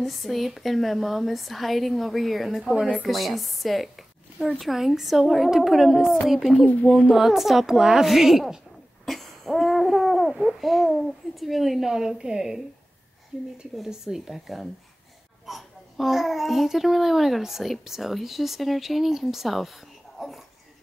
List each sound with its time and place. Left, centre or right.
0.0 s a child's voice: centre
2.6 s speech: centre
3.1 s a child's voice: centre
9.0 s owl: centre
10.3 s a child's voice: centre
13.3 s a woman's voice: centre
13.8 s a child's voice: centre